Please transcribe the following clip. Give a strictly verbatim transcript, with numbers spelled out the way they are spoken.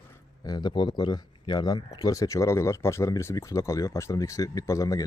E, depoladıkları yerden kutuları seçiyorlar, alıyorlar. Parçaların birisi bir kutuda kalıyor. Parçaların birisi bit pazarına geliyor.